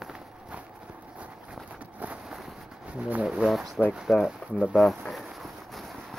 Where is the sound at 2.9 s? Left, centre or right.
Right.